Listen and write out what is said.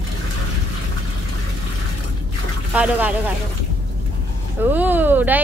Rồi, được rồi, được rồi, được rồi. Đây.